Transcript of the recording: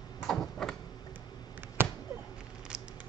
(no speech)